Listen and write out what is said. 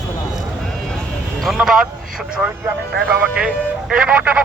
ধন্যবাদ শহীদ ইয়ামিন ভাই বাবাকে। এই মুহূর্তে।